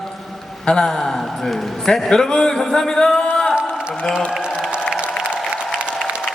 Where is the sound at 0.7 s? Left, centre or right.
Left.